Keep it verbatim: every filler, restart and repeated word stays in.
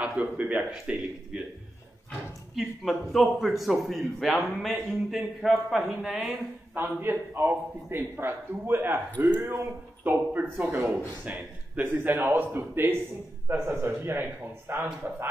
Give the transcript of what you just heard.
Dadurch bewerkstelligt wird. Gibt man doppelt so viel Wärme in den Körper hinein, dann wird auch die Temperaturerhöhung doppelt so groß sein. Das ist ein Ausdruck dessen, dass also hier ein konstanter